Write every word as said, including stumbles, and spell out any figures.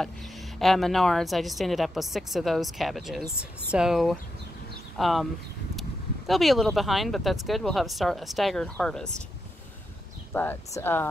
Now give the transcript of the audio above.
At Menards, I just ended up with six of those cabbages. So um, they'll be a little behind, but that's good. We'll have a, start, a staggered harvest. But um,